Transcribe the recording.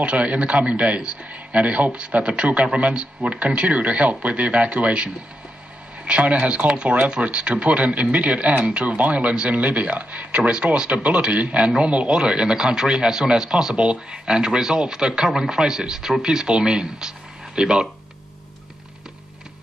In the coming days, and he hopes that the two governments would continue to help with the evacuation. China has called for efforts to put an immediate end to violence in Libya, to restore stability and normal order in the country as soon as possible, and to resolve the current crisis through peaceful means. Li Bao.